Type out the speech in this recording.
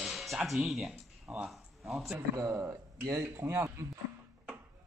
夹紧一点，好吧？然后这个也同样。